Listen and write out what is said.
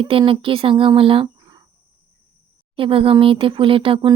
ते नक्की सांगा मला. हे बघा, मी इथे फुले टाकून.